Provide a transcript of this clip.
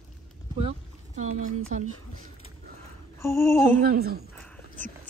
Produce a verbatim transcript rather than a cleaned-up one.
보여? 남한산. 오. 정상석.